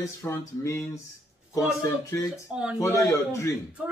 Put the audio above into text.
Front means concentrate, follow your dream.